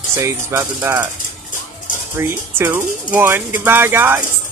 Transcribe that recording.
Sage is about to die. 3, 2, 1. Goodbye, guys.